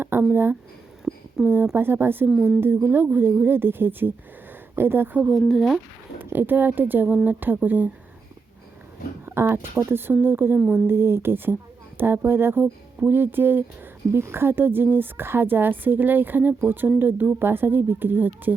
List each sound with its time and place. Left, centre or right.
0.0 s a sound: right
1.1 s a sound: centre
1.7 s a woman's voice: right
5.3 s speech: centre
6.1 s a woman's voice: right
9.2 s a woman's voice: right